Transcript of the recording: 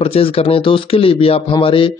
purchase करने हैं तो उसके लिए भी आप हमारे